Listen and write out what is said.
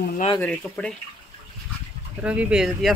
लाग रहे कपड़े, रवि भेज दिया।